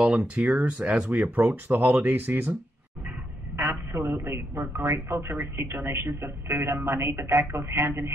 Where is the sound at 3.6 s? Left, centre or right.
Right.